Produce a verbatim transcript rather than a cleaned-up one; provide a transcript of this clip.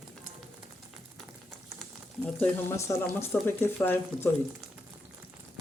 आता ह्यो मसाला मस्तपैकी फ्राय होतोय.